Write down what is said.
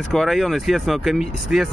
Района Следственного